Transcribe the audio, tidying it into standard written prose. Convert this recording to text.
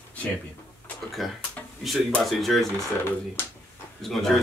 Champion. Okay. You about to say Jersey instead, wasn't you? He's going Jersey.